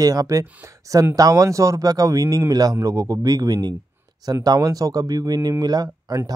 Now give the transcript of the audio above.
यहाँ पे 5700 रुपये का विनिंग मिला हम लोगों को, बिग विनिंग 5700 का बिग विनिंग मिला।